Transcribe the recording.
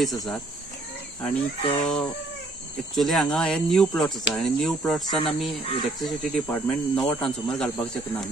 आसात आनीक एक्चुअली हांगा हे न्यू प्लॉट्स आसा आनी न्यू प्लॉट्सान आमी इलेक्ट्रिसिटी डिपार्टमेंट नवो ट्रान्सफॉर्मर घालपाक शकना.